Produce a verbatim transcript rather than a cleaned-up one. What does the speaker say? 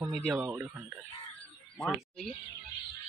কমিয়ে দেওয়া ওর ওখানটায়। দেখি।